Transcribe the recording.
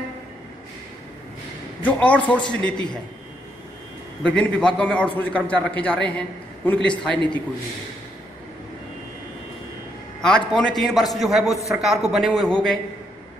जो आउटसोर्सिंग नीति है, विभिन्न विभागों में आउटसोर्सिंग कर्मचारी रखे जा रहे हैं, उनके लिए स्थायी नीति कोई नहीं है। आज 2.75 वर्ष जो है वो सरकार को बने हुए हो गए।